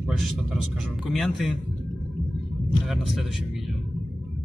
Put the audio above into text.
Больше что-то расскажу. Документы, наверное, в следующем видео.